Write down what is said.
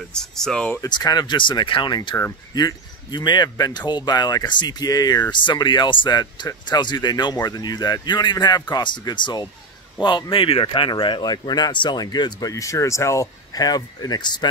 So it's kind of just an accounting term. You may have been told by like a CPA or somebody else that tells you they know more than you that you don't even have cost of goods sold. Well, maybe they're kind of right. Like, we're not selling goods, but you sure as hell have an expense.